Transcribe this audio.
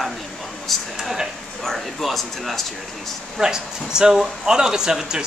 Name almost. Okay. Or it was until last year at least. Right. So on August 7th, there's